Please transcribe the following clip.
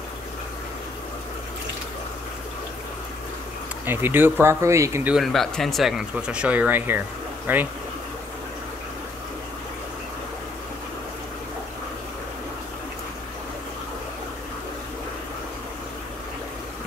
And if you do it properly, you can do it in about 10 seconds, which I'll show you right here. Ready?